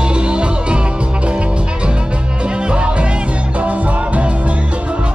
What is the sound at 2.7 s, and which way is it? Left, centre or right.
Music, right.